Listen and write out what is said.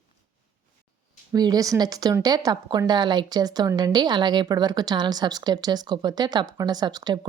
Videos నచ్చుతుంటే తప్పకుండా like చేస్తూ ఉండండి. అలాగే ఇప్పటివరకు ఛానల్ సబ్స్క్రైబ్ చేసుకోకపోతే తప్పకుండా సబ్స్క్రైబ్.